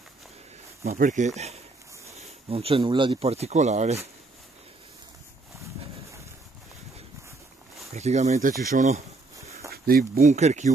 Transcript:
Ma perché non c'è nulla di particolare. Praticamente ci sono dei bunker chiusi.